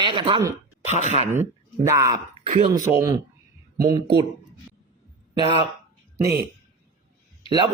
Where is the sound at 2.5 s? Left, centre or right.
Right.